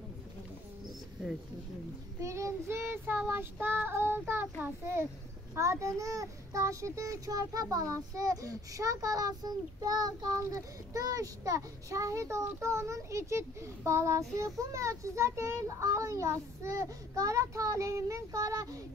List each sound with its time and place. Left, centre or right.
2.1 s a child's voice: right
3.3 s child singing: right
5.5 s a child's voice: right